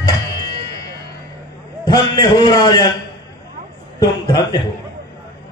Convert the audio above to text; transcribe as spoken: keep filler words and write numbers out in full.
धन्य हो राजन, तुम धन्य हो।